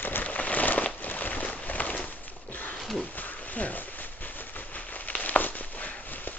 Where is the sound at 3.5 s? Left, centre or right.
Left.